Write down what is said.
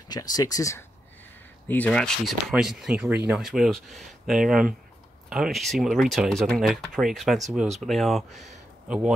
Jet 6s. These are actually surprisingly really nice wheels. They're I haven't actually seen what the retail is. I think they're pretty expensive wheels, but they are a